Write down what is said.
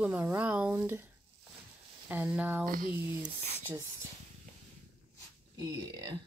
Him around, and now he's just, yeah.